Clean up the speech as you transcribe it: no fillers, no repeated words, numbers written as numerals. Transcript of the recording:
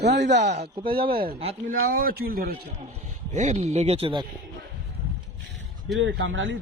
হ্যাঁ দিদা, কোথায় যাবেন? হাত মিলাও, চুল ধরেছে। এ লেগেছে দেখো। কিরে কামড়ালি।